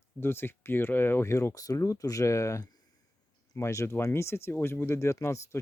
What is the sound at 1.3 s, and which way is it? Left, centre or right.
Speech, left.